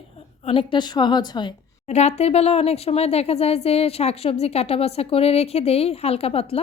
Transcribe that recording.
অনেকটা সহজ হয়। রাতের বেলা অনেক সময় দেখা যায় যে শাকসবজি কাটা বাছা করে রেখে দেই হালকা পাতলা।